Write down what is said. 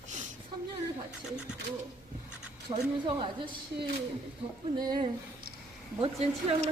3년을 같이 했고 전유성 아저씨 덕분에 멋진 취향을.